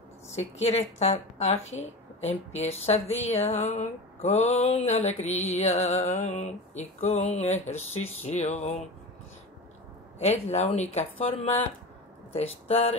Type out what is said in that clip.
Si quieres estar ágil, empieza el día con alegría y con ejercicio. Es la única forma de estar.